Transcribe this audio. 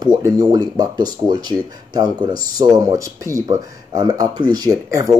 Support the New Link Back to School Treat. Thank you so much, people. I appreciate every.